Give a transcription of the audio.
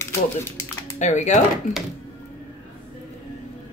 There we go.